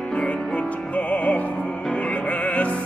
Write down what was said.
Und noch wohl es.